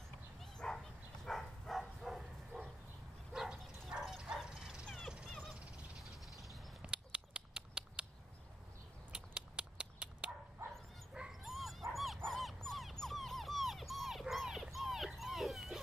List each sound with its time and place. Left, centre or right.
0.7 s bow-wow: centre
5.5 s fowl: centre
6.8 s a sound: centre
9.1 s dog: centre
11.1 s dog: centre